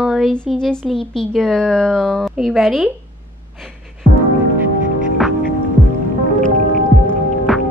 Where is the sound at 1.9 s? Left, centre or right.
Centre.